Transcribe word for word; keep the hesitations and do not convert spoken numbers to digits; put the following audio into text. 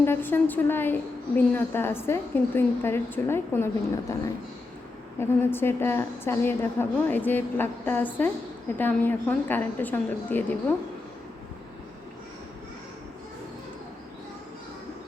Induction চুলায় ভিন্নতা আছে, কিন্তু ইনফ্রারেড চুলায় কোনো ভিন্নতা নাই। এখন হচ্ছে এটা চালিয়ে দেখাবো। এই যে প্লাগটা আছে, এটা আমি এখন কারেন্টের সংযোগ দিয়ে দিব।